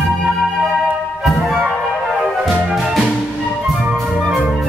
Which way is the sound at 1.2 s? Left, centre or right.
Centre.